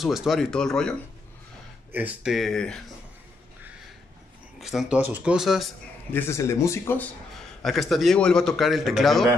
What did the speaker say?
Su vestuario y todo el rollo. Aquí están todas sus cosas. Y este es el de músicos. Acá está Diego, él va a tocar el teclado.